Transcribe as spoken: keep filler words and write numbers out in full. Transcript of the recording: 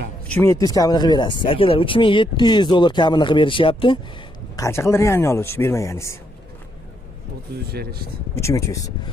uch ming yetti yuz kamini qilib berasiz. Akalar, uch ming yetti yuz dollar kamini qilib berishyapti. Qancha qildi реальный oluvchi bermaganingiz? O'ttiz uch berishdi. uch ming uch yuz.